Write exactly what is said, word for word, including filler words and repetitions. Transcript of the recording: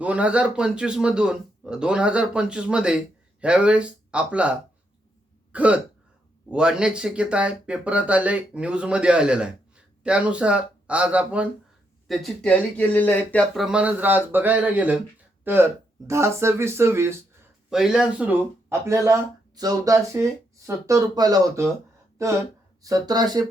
दोन हजार पंचवीसमधून दोन हजार पंचवीसमध्ये ह्यावेळेस आपला खत वाढण्याची शक्यता आहे. पेपरात आले, न्यूजमध्ये आलेलं आहे. त्यानुसार आज आपण त्याची टॅली केलेली आहे. त्याप्रमाणे जर आज बघायला गेलं तर दहा सव्वीस सव्वीस पहिल्यांदा सुरू आपल्याला चौदाशे सत्तर रुपयाला होतं, तर सतराशे.